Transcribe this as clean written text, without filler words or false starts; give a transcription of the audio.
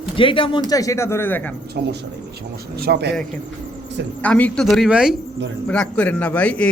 যেটা মন চাই সেটা ধরে দেখান। সমস্যা নেই, সমস্যা নেই, সব এক। দেখেন, আমি একটু ধরি ভাই, ধরেন। রাগ করেন না ভাই।